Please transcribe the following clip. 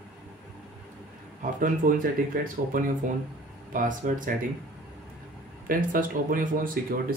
After on phone setting friends, open your phone password setting. Friends, first open your phone security.